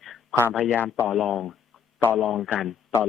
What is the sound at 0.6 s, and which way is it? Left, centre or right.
Speech, right.